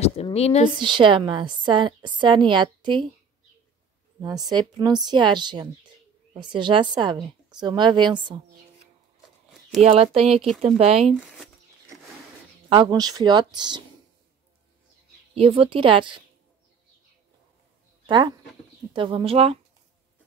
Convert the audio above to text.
Esta menina que se chama Saniati. Não sei pronunciar, gente. Vocês já sabem que sou uma benção. E ela tem aqui também alguns filhotes. E eu vou tirar. Tá? Então vamos lá.